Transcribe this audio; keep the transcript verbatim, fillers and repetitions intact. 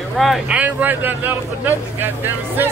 Right. I ain't write that letter for nothing, goddamn it.